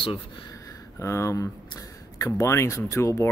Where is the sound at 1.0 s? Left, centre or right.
Left.